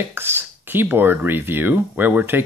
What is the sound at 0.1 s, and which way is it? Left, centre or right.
Speech, right.